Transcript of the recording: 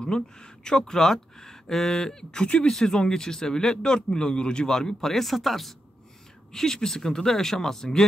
Çok rahat kötü bir sezon geçirse bile 4 milyon euro civarı bir paraya satarsın. Hiçbir sıkıntı da yaşamazsın.